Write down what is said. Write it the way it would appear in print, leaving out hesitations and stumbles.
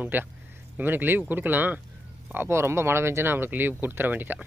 இவனுக்கு லீவ் கொடுக்கலாம். அப்போ ரொம்ப மழை பெஞ்சுன்னா அவனுக்கு லீவ் கொடுத்துட வேண்டியதான்.